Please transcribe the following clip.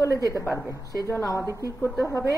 চলে যেতে পারবে। সেজন্য আমাদের কি করতে হবে?